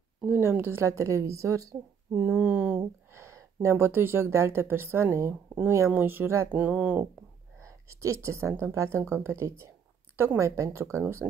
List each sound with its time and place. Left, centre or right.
0.2 s a woman's voice: right
2.1 s speech: right
3.1 s a sound: right
3.7 s a woman's voice: right
6.5 s speech: right
7.6 s a woman's voice: right